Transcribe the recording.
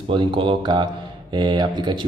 Podem colocar aplicativo.